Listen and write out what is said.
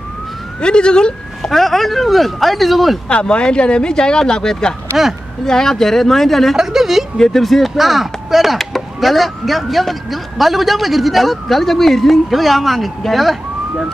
Wendi sukul? Awendi sukul, awendi sukul. Ah, maendi ane, mi chaikab lakwet ka. Mi chaikab cheret, maendi ane. Ara kitebi? Ngetepse. Ah, kwenda. Kale kucham kekerchini akot. Kale cham kekerchini. Ngebe keamange. Ngebe.